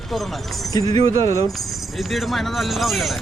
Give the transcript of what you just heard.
करून आहे. किती दिवस झाले लावून? हे 1.5 महिना झाले लावलेला आहे.